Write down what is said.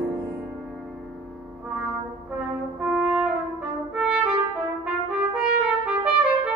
(no speech)